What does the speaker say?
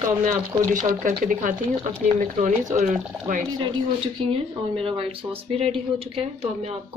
तो अब मैं आपको डिश आउट करके दिखाती हूँ अपनी मैक्रोनीज और वाइट रेडी हो चुकी हैं और मेरा वाइट सॉस भी रेडी हो चुका है। तो अब मैं आपको